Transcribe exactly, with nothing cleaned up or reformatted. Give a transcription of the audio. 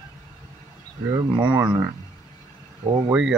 Good morning. Boy, we got.